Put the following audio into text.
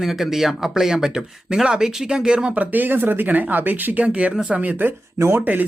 നിങ്ങൾക്ക് എന്ത് ചെയ്യാം? അപ്ലൈ ചെയ്യാൻ പറ്റും. നിങ്ങൾ അപേക്ഷിക്കാൻ കയറുമ്പോൾ പ്രത്യേകം ശ്രദ്ധിക്കണേ. അപേക്ഷിക്കാൻ കയറുന്ന സമയത്ത് നോട്ട്